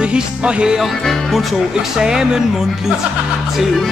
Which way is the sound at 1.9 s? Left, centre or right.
Centre.